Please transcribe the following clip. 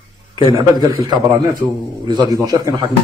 كاين عباد قال لك الكابرانات و les adjudants-chefs كانوا حاكمين.